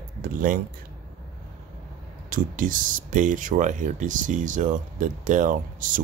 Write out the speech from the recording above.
The link to this page right here. This is the Dell.